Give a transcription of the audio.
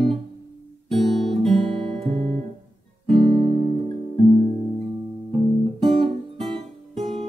(no speech)